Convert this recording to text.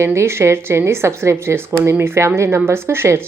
Share చేయండి, subscribe చేసుకోండి. మీ family మెంబర్స్కు share.